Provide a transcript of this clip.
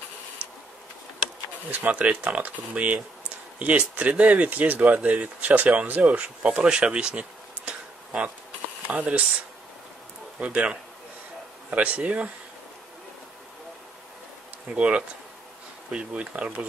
И смотреть там, откуда мы едем. Есть 3D вид, есть 2D вид. Сейчас я вам сделаю, чтобы попроще объяснить. Вот. Адрес. Выберем Россию. Город. Пусть будет наш.